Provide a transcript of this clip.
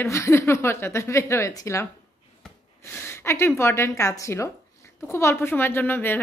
বসাতে বের হয়েছিলাম, একটা ইম্পর্ট্যান্ট কাজ ছিল, তো খুব অল্প সময়ের জন্য বের।